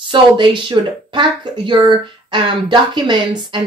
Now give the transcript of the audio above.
So they should pack your documents and